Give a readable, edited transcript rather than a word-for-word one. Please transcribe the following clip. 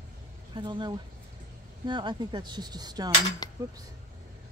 I don't know. No, I think that's just a stone. Whoops.